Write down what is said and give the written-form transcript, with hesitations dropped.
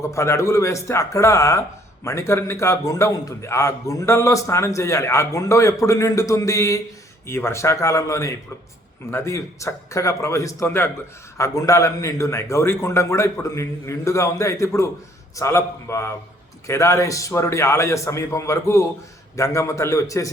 ఒక 10 అడుగులు వేస్తే అక్కడ మణికర్ణిక గుండం ఉంటుంది. ఆ గుండంలో స్నానం చేయాలి. ఆ గుండం ఎప్పుడు నిండుతుంది? ఈ వర్షాకాలంలోనే. ఇప్పుడు నది చక్కగా ప్రవహిస్తుంది, ఆ గుండాలన్నీ నిండున్నాయి. గౌరీకుండం కూడా ఇప్పుడు నిండుగా ఉంది. అయితే ఇప్పుడు చాలా కేదారేశ్వరుడి ఆలయ సమీపం వరకు గంగమ్మ తల్లి వచ్చేసి.